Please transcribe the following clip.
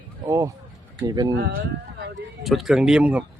โอ้ นี่เป็น ชุดเครื่องดื่มครับ